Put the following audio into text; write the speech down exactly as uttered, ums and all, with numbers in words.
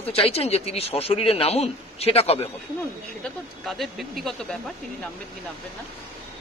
তো চাইছেন যে তিনি সশরীরে নামুন, সেটা কবে হবে? শুনুন, সেটা তো তাদের ব্যক্তিগত ব্যাপার, তিনি নামবেন কি নামবেন না।